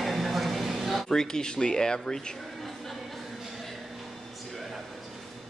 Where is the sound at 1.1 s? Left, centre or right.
Centre.